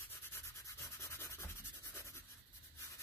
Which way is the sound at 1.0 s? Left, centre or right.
Left.